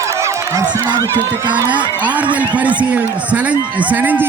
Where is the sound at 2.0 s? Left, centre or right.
Right.